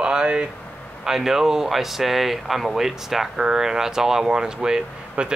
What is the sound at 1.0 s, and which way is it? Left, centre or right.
Speech, centre.